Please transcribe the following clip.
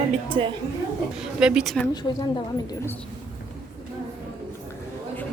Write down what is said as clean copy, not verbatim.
Bitti. Ve bitmemiş, o yüzden devam ediyoruz.